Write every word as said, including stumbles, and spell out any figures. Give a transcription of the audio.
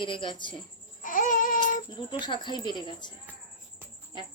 বেড়ে গেছে, দুটো শাখাই বেড়ে গেছে।